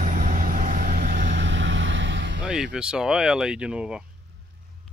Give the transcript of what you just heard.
Aí, pessoal, olha ela aí de novo, ó.